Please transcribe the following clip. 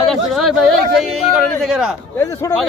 এই যে ছোট।